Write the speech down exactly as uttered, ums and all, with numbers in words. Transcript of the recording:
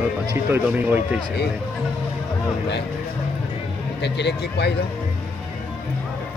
Pachito y Domingo Goiticia. Sí. ¿Usted tiene equipo ahí, no?